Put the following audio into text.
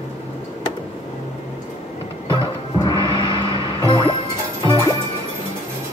(no speech)